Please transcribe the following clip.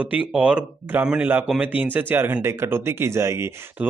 और ग्रामीण इलाकों में 3 से 4 घंटे की कटौती की जाएगी। तो।